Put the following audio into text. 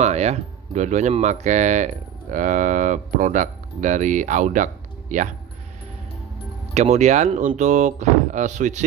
Ya, dua-duanya memakai produk dari Audax ya. Kemudian untuk switching.